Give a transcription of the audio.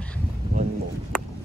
One more.